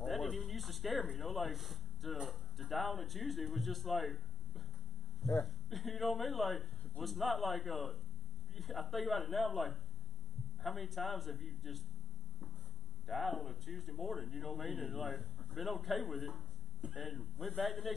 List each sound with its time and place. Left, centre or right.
0.0 s a sound: centre
2.2 s speech: centre
13.1 s speech: centre